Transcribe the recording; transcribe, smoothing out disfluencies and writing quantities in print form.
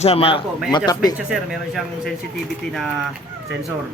Siya, Meron po, may matapi. adjustment siya, sir. Meron siyang sensitivity na sensor.